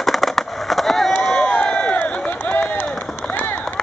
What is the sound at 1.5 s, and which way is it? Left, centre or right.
Crowd, left.